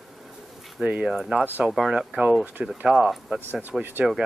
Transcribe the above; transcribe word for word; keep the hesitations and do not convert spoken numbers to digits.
The uh, not so burn up coals to the top, but since we've still got